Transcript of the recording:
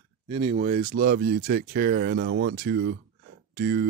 Anyways, love you. Take care. And I want to do